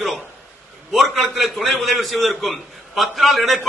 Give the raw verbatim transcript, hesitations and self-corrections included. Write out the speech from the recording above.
போர்க்களத்திலே துணை உதவி செய்வதற்கும் பத்து நாள்.